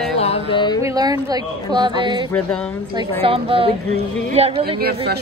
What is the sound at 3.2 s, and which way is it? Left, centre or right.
A woman's voice, centre.